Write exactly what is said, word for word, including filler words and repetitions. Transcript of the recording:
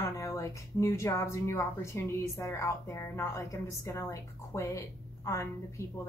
I don't know, like new jobs or new opportunities that are out there. Not like I'm just gonna like quit on the people.